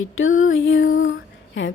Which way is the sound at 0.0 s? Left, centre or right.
Left.